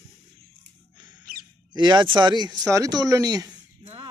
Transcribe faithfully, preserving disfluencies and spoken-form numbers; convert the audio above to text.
ये आज सारी सारी तोड़ लेनी है।